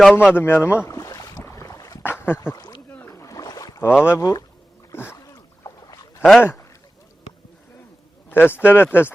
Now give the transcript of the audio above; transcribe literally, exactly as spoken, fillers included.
Almadım yanıma. Vallahi bu. He? Testere testere.